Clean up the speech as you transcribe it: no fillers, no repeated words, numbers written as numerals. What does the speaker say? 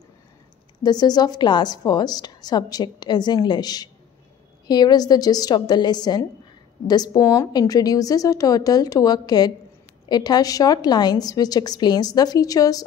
This is of class first. Subject is English. Here is the gist of the lesson. This poem introduces a turtle to a kid. It has short lines which explains the features.